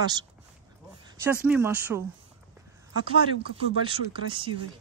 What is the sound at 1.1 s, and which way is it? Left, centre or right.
Speech, centre.